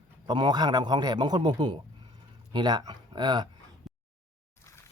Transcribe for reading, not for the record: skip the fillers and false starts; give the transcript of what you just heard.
ปลาหมอคางดำของแท้บางคนบ่ฮู้ นี่แหละ